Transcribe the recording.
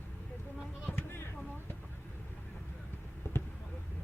Ти думаєш, що тобі поможе?